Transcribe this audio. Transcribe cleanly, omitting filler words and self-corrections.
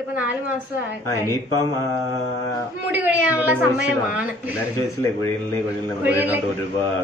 ഇപ്പൊ 4 മാസം. ഇനിയിപ്പം മുടി കൊഴിയാനുള്ള സമയമാണ്. എല്ലാരും ചോദിച്ചില്ലേ കൊഴിയില്ലേ കൊഴിയില്ലേ, കൊഴിയുന്നുണ്ട് ഒരുപാട്.